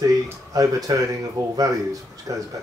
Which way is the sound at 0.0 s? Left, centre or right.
Right.